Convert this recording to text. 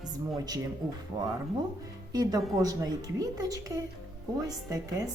Змочуємо у фарбу і до кожної квіточки ось таке.